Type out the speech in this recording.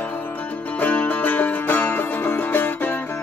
(no speech)